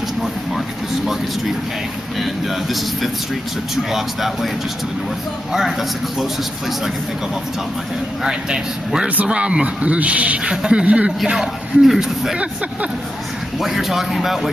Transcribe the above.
Just north of Market. This is Market Street. Okay. And this is 5th Street, so 2 blocks that way and just to the north. All right. That's the closest place that I can think of off the top of my head. All right, thanks. Where's the rum? You know, here's the thing. What you're talking about, what